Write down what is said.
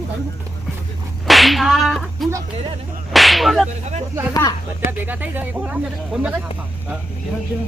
બધા ભેગા થઈ જાય.